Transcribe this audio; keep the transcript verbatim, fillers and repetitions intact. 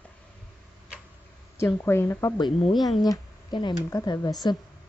Chân khoen nó có bị muối ăn nha. Cái này mình có thể vệ sinh.